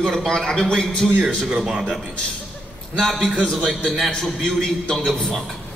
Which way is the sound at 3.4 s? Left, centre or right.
Right.